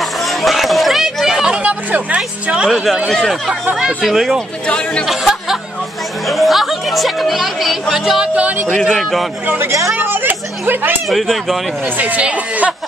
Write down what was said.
Thank you. Daughter number two. Nice job. What is that? Let me see. Is she legal? Daughter number two. Oh, can check on the ID. Good job, Donnie. What do you think, Don? With me. What do you think, Donnie?